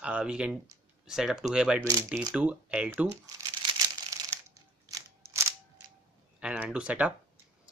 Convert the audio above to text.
We can set up to here by doing D2 L2 and undo setup.